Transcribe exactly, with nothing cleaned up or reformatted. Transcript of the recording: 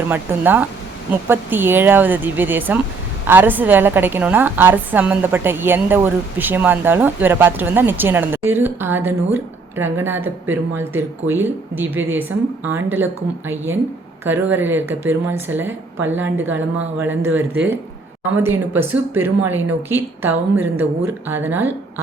மட்டும்தான். முப்பத்தி ஏழாவது திவ்ய தேசம். அரசு வேலை கிடைக்கணும்னா அரசு சம்மந்தப்பட்ட எந்த ஒரு விஷயமா இருந்தாலும் இவரை பார்த்துட்டு வந்தால் நிச்சயம் நடந்து. திரு ஆதனூர் ரங்கநாத பெருமாள் திருக்கோயில் திவ்யதேசம். ஆண்டளக்கும் ஐயன் கருவறையில் இருக்க பெருமாள் சிலை பல்லாண்டு காலமாக வளர்ந்து வருது. காமதேனு பசு பெருமாளை நோக்கி தவம் இருந்த ஊர். அதனால்.